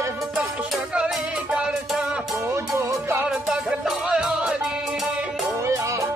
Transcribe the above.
شکری کرساں، جو جو کر تک لایا جی۔ ہویا۔